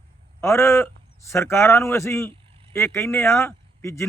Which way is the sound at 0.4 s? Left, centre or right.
Centre.